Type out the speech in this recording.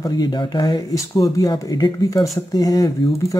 पर ये डाटा है, इसको अभी आप एडिट भी कर सकते हैं, व्यू भी कर।